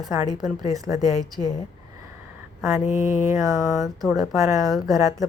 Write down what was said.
साडी पण प्रेसला द्यायची आहे आणि थोडंफार घरातलं.